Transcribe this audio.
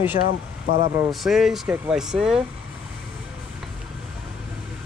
Já falar pra vocês o que é que vai ser.